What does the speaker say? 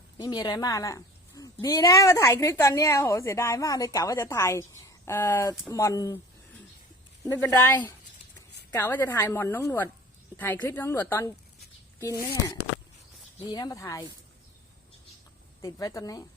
ไม่มีอะไรมากละ ดีนะมาถ่ายคลิปตอนเนี้ยโหเสียดายมากเลยกะว่าจะถ่าย หมอน ไม่เป็นไร กะว่าจะถ่ายหมอนน้องหนวด ถ่ายคลิปน้องหนวดตอน กินเนี่ย ดีนะมาถ่าย ติดไว้ตอนนี้